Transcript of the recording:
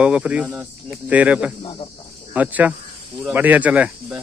होगा फिर तेरे पे। अच्छा बढ़िया चले।